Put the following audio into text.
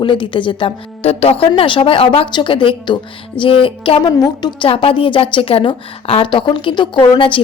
দিতে যেতাম। তো তখন না সবাই অবাক চোখে দেখতো যে কেমন মুখ টুক চাপা দিয়ে যাচ্ছে কেন। আর তখন কিন্তু করোনা ছিল।